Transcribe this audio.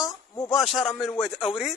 مباشرة من واد أورير.